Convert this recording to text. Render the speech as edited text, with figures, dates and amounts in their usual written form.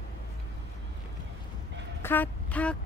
카타.